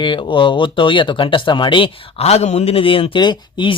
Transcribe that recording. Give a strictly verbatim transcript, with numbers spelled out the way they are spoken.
ಓದ್ತಾ ಹೋಗಿ ಅಥವಾ ಕಂಠಸ್ಥ ಮಾಡಿ. ಆಗ ಮುಂದಿನದು ಏನಂತೇಳಿ ಈಸಿ.